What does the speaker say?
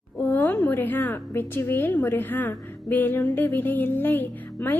ஓம் முருகா, வெற்றிவேல் முருகா, வேலுண்டு வினையில்லை.